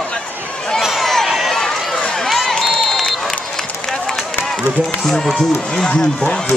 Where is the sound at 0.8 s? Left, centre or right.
Centre.